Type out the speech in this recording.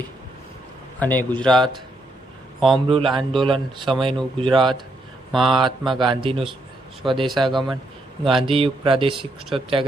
અને ગુજરાત, હોમરૂલ આંદોલન સમયનું ગુજરાત, મહાત્મા ગાંધીનું સ્વદેશાગમન, ગાંધી યુગ પ્રાદેશિક સત્યાગ્રહ.